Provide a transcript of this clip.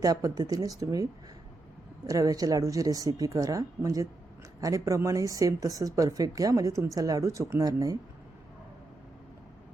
त्या पद्धतीनेच तुम्ही रव्याच्या लाडूची रेसिपी करा, म्हणजे आणि प्रमाणही सेम तसंच परफेक्ट घ्या, म्हणजे तुमचा लाडू चुकणार नाही.